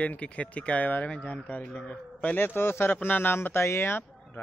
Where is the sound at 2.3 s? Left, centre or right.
Left.